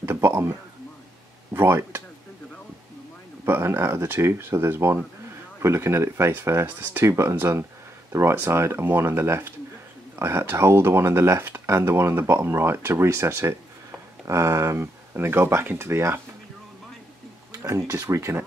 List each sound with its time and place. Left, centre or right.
0.0 s a sound: right
1.5 s speech: right
3.4 s speech: right
17.5 s speech: right